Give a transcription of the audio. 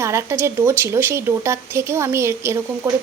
আর একটা যে ডো ছিল সেই ডোটার থেকেও আমি এরকম করে।